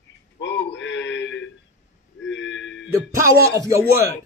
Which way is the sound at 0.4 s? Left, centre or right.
Left.